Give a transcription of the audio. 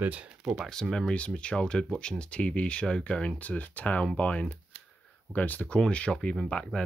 Brought back some memories from my childhood, watching the TV show, going to town, buying, or going to the corner shop even back then.